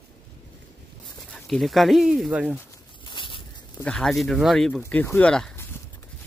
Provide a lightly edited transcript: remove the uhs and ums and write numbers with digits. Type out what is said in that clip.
က့ၤလၢကါလံ, ပကဟးဒံးတရီဒံး ပကက့ၤဃုအီၣ်တၢ်.